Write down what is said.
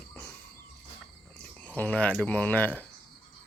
มองหน้า ดูมองหน้า